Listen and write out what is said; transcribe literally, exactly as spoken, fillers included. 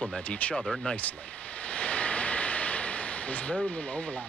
Complement each other nicely. There's very little overlap.